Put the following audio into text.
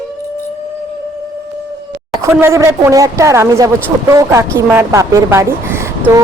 এখন বাজে প্রায় 12:45, আর আমি যাব ছোট কাকিমার বাপের বাড়ি। তো।